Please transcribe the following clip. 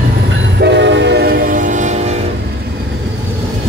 (no speech)